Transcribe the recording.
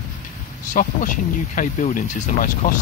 Softwashing UK buildings is the most cost